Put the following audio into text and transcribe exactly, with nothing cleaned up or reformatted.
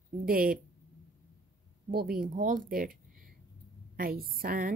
The bobbin holder I sand.